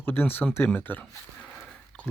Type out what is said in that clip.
1 сантиметр.